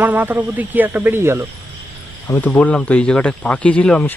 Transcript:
আমার মাথার উপর দিয়ে কি একটা বেরিয়ে গেল। আমি তো বললাম তো এই জায়গাটায় পাখি ছিল, আমি।